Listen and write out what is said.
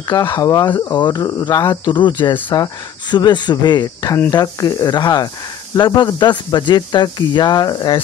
का हवा और राहत रूह जैसा सुबह सुबह ठंडक रहा। लगभग 10 बजे तक या।